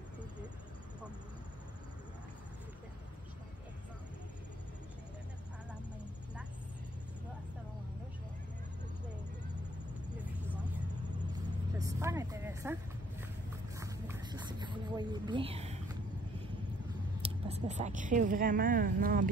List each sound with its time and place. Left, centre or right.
11.3 s vehicle: centre
13.7 s a sound: centre
17.2 s a woman's voice: centre